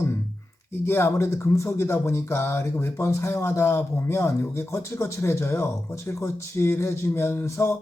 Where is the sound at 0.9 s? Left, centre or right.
Left.